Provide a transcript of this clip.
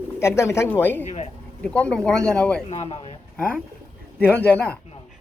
একদমই থাকবে ভাই? জি ভাইয়া। একটু কম টম করা যায় না ভাই? না না ভাইয়া। হ্যাঁ, দেখুন যায় না? না।